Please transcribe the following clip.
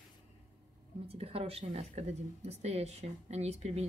Мы тебе хорошее мяско дадим, настоящее, а не из пельменей.